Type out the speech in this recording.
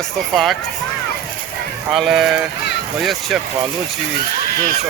To fakt, ale no jest ciepło, ludzi dużo.